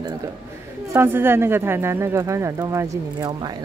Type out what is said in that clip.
那个，上次在那个台南那个翻转动漫季你没有买。